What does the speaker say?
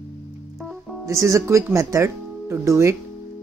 This is a quick method to do it.